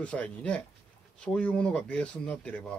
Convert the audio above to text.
る際にね、そういうものがベースになってれば。